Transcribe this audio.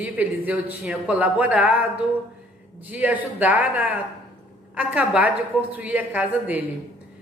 Eliseu tinha colaborado de ajudar a acabar de construir a casa dele.